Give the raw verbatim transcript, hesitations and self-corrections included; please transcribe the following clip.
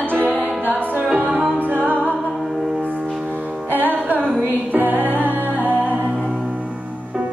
Magic that surrounds us every day.